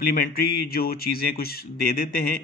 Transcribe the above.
Supplementary जो चीज़ें कुछ दे देते हैं।